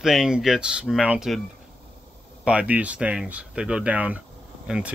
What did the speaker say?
Thing gets mounted by these things. They go down into